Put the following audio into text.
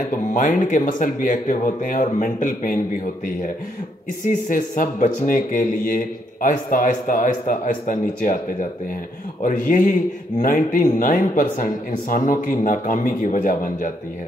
तो माइंड के मसल भी एक्टिव होते हैं और मेंटल पेन भी होती है। इसी से सब बचने के लिए आहिस्ता आहिस्ता आहिस्ता आहिस्ता नीचे आते जाते हैं और यही 99% इंसानों की नाकामी की वजह बन जाती है।